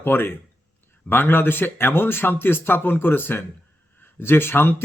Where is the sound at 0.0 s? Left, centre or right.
Left.